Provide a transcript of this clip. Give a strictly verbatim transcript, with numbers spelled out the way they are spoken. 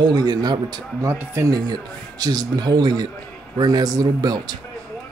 Holding it, not ret- not defending it. She's been holding it, wearing that little belt.